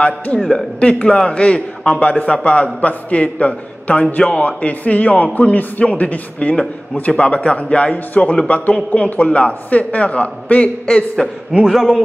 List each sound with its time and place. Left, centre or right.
0.7 s a man's voice: left
7.1 s a man's voice: left
11.5 s speech: centre